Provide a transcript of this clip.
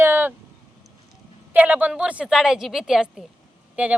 त्याला पण बुरशी चढायची भीती असते. त्याच्या.